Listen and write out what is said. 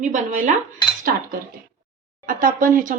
मी बनवायला स्टार्ट करते. आता आपण ह्याच्या.